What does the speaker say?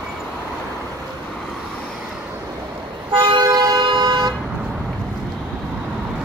(no speech)